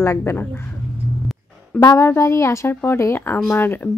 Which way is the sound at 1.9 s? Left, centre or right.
Left.